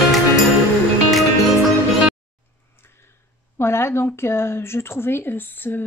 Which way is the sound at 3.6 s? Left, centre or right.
Left.